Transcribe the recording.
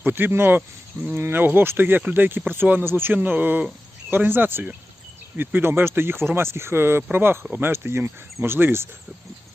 Потрібно оголошувати як людей, які працювали на злочинну організацію. Відповідно, обмежити їх в громадських правах, обмежити їм можливість.